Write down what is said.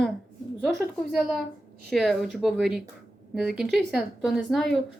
Зошитку взяла, ще учбовий рік не закінчився, то не знаю.